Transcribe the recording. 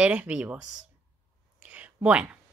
Seres vivos. Bueno.